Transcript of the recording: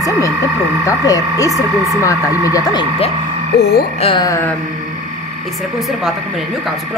Sostanzialmente pronta per essere consumata immediatamente o essere conservata, come nel mio caso, che l'ho